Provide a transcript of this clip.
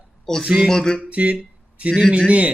Asılmadı. Tin, tini mini.